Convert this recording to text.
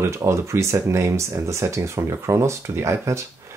All the preset names and the settings from your Chronos to the iPad.